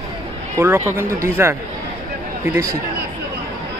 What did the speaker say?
গোলরক্ষক কিন্তু ডিজার, বিদেশি।